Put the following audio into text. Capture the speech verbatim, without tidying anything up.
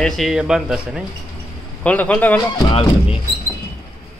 એસી બંધ હશે નહીં? ખોલ તો, ખોલ તો, ખોલ તો. હાલ તો નહીં.